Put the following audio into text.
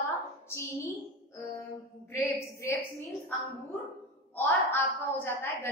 चीनी, grapes, grapes means अंगूर, और आपका हो जाता है।